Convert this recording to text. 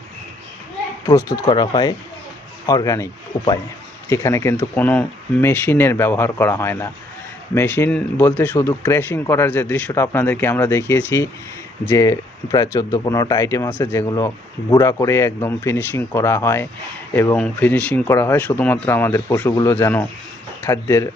প্রস্তুত করা হয় অর্গানিক উপায়ে। এখানে কিন্তু কোনো মেশিনের ব্যবহার করা হয় না। মেশিন বলতে শুধু ক্র্যাশিং করার যে দৃশ্যটা আপনাদেরকে আমরা দেখিয়েছি, যে প্রায় 14-15টা আইটেম আছে যেগুলো গুঁড়া করে একদম ফিনিশিং করা হয় এবং ফিনিশিং করা হয় শুধুমাত্র আমাদের পশুগুলো যেন খাদ্যের।